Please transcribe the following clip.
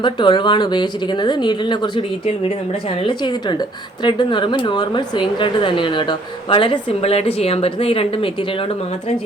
12 ആണ് ഉപയോഗിച്ചിരിക്കുന്നത്. നീഡിലിനെ കുറിച്ച് ഡീറ്റെയിൽ വീഡിയോ നമ്മുടെ ചാനലിൽ ചെയ്തിട്ടുണ്ട്. ത്രെഡ് എന്ന് പറയുമ്പോൾ normal swing thread തന്നെയാണ് കേട്ടോ. വളരെ സിമ്പിളായിട്ട് ചെയ്യാൻ പറ്റുന്ന ഈ രണ്ട് മെറ്റീരിയലോട് മാത്രം.